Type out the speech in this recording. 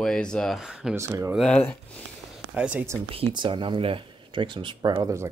Anyways, I'm just gonna go with that. I just ate some pizza and I'm gonna drink some Sprite. Oh, there's like